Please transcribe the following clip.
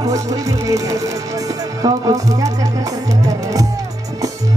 भोजपुरी भी तेज है। तो कुछ क्या कर कर कर कर कर रहे हैं।